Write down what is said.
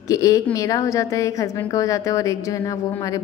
कि एक मेरा हो जाता है, एक हस्बैंड का हो जाता है और एक जो है ना वो हमारे।